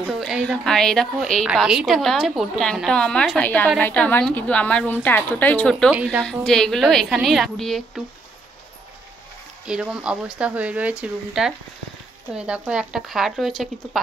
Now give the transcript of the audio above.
তো এই দেখো, আর এই দেখো এই এইটা হচ্ছে ট্যাঙ্কটাও আমার, এই আলমারিটা আমার, কিন্তু আমার রুমটা এতটাই ছোট যে এগুলো এখানেই ঘুরিয়ে একটু এরকম অবস্থা হয়ে রয়েছে রুমটার। তো এই দেখো একটা খাট রয়েছে, কিন্তু।